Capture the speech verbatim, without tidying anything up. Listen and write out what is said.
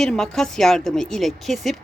Bir makas yardımı ile kesip